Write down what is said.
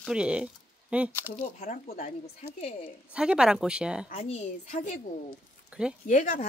뿌리. 응. 그거 바람꽃 아니고 사계. 사계 바람꽃이야. 아니, 사계국. 그래? 얘가.